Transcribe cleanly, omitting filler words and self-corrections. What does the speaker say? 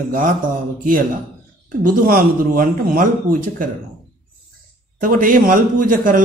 ගාථාව කියලා අපි බුදුහාමුදුරුවන්ට මල් පූජා කරනවා. එතකොට මේ මල් පූජා කරලා.